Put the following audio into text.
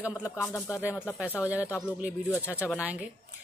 मतलब काम धाम कर रहे हैं, मतलब पैसा हो जाएगा तो आप लोगों के लिए वीडियो अच्छा अच्छा बनाएंगे।